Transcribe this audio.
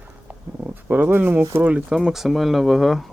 От, в паралельному кролі там максимальна вага.